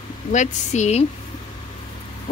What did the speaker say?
Let's see.